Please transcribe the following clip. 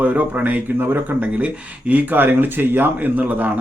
പ്രണയിക്കുന്നവരൊക്കെ ഉണ്ടെങ്കിൽ ഈ കാര്യങ്ങൾ ചെയ്യാം എന്നുള്ളതാണ്.